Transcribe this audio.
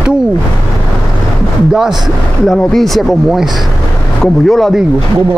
Tú das la noticia como es, como yo la digo, como